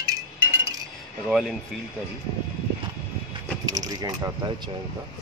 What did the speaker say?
Royal Enfield का ही lubricant आता है चैन का।